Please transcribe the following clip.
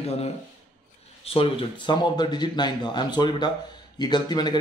था ना, सॉरी बच्चों, sum of the digit 9 था। I am sorry बेटा, ये गलती मैंने करी।